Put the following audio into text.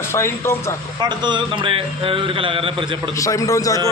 ഷൈൻ ടോം ചാക്കോ. അടുത്തത് നമ്മുടെ ഒരു കലാകാരനെ പരിചയപ്പെടുത്തും. ഷൈൻ ടോം ചാക്കോ.